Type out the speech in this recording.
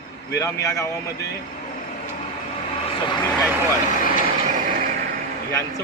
विराम या गावामध्ये स्वप्नील गायकवाड यांचं.